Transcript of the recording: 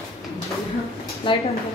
Light.